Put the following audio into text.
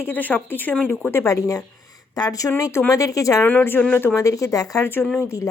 থেকে তো সব কিছু আমি লুকোতে পারি না, তার জন্যই তোমাদেরকে জানানোর জন্য, তোমাদেরকে দেখার জন্যই দিলাম।